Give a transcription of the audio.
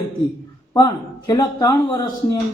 હતી, પણ છેલ્લા 3 વર્ષની અંદર.